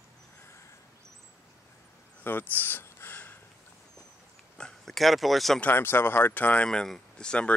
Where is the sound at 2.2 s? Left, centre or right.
Left.